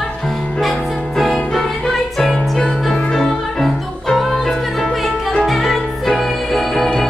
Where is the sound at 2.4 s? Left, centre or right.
Centre.